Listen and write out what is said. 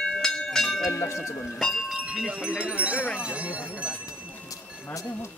अहिले लास्टमा चलाउने।